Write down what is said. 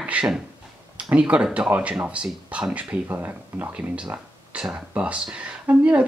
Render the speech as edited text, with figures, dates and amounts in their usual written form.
Action. And you've got to dodge and obviously punch people and knock him into that bus. And you know,